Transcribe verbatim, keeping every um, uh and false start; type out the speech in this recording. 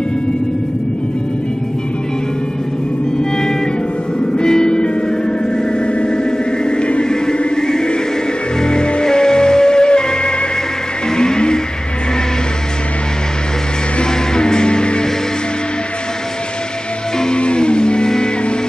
(no speech)